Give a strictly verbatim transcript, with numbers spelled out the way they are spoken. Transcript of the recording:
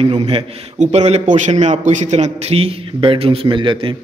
Room है। ऊपर वाले पोर्शन में आपको इसी तरह थ्री बेडरूम्स मिल जाते हैं।